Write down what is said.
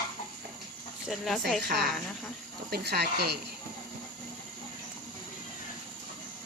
เสร็จแล้วใส่ข่านะคะ ก็เป็นข่าแก่